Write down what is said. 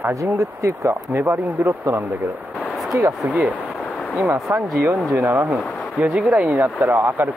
アジングっていうかメバリングロットなんだけど、月がすげえ。今3時47分、4時ぐらいになったら明るく。